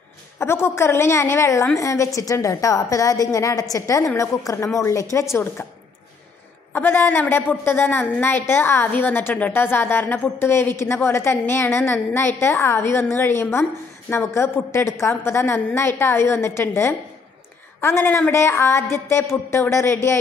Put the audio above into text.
അപ്പോൾ കുക്കറിൽ ഞാൻ വെള്ളം വെച്ചിട്ടുണ്ട് കേട്ടോ. അപ്പോൾ അതിങ്ങനെ അടച്ചിട്ട് നമ്മൾ കുക്കറിന്റെ മുകളിലേക്ക് വെച്ച് കൊടുക്കാം. അപ്പോൾ അതാ നമ്മുടെ പുട്ട് ഇതാ നന്നായിട്ട് ആവി വന്നിട്ടുണ്ട് കേട്ടോ. സാധാരണ പുട്ട് വേവിക്കുന്ന പോലെ തന്നെയാണ്, നന്നായിട്ട് ആവി വന്നു കഴിയുമ്പം നമുക്ക് പുട്ടെടുക്കാം. അപ്പോൾ അതാ നന്നായിട്ട് ആവി വന്നിട്ടുണ്ട്. അങ്ങനെ നമ്മുടെ ആദ്യത്തെ പുട്ട് ഇവിടെ റെഡി.